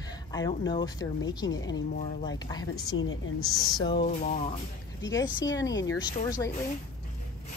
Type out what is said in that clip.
I don't know if they're making it anymore. Like, I haven't seen it in so long. Have you guys seen any in your stores lately?